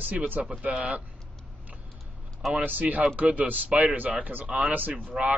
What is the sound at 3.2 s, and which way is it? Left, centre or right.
Speech, right.